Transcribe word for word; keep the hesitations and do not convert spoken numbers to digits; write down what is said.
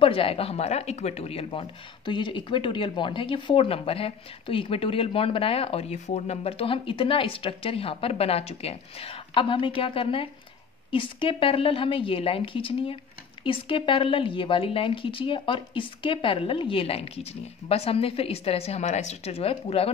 ऊपर जाएगा हमारा इक्वेटोरियल बॉन्ड। तो ये जो इक्वेटोरियल बॉन्ड है ये फोर नंबर है, तो इक्वेटोरियल बॉन्ड बनाया और ये फोर नंबर, तो हम इतना स्ट्रक्चर यहाँ पर बना चुके हैं। अब हमें क्या करना है, इसके पैरेलल हमें ये लाइन खींचनी है, इसके पैरेलल ये वाली लाइन खींची है और इसके पैरेलल ये लाइन खींचनी है। बस हमने फिर इस तरह से हमारा स्ट्रक्चर जो है पूरा।